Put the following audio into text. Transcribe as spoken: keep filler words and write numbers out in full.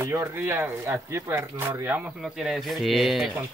Yo ría aquí, pues nos riamos, no quiere decir sí. que esté.